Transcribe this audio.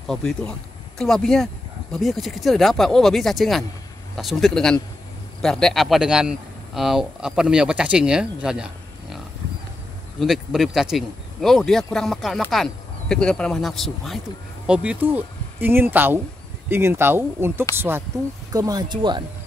Hobi itu kalau babinya kecil-kecil ada apa? Oh, babi cacingan. Kita suntik dengan perdek apa dengan apa namanya obat cacing ya misalnya. Ya. Suntik beri cacing. Oh, dia kurang makan. Suntik dengan penambah nafsu. Nah, itu hobi itu ingin tahu untuk suatu kemajuan.